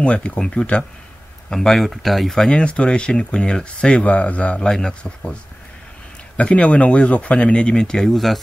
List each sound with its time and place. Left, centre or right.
0.0 s speech: left; by 2.5 s centre
2.5 s speech: centre